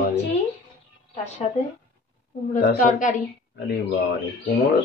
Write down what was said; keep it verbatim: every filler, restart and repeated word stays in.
তার সাথে কুমড়োর তরকারি। আরে বাবা রে, কুমড়ো।